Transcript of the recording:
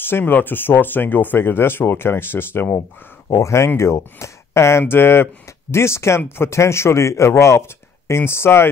Similar to Svartsengi or Fagradalsfjall volcanic system or Hengill. And this can potentially erupt inside.